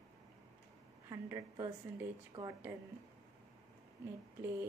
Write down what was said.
100% cotton, knit play.